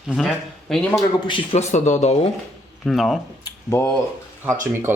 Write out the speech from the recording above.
Nie? No i nie mogę go puścić prosto do dołu, No. bo haczy mi.